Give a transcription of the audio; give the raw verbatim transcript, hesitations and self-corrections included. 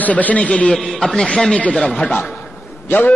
से बचने के लिए अपने खेमे की तरफ हटा। जब वो।